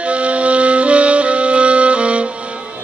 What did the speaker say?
(no speech)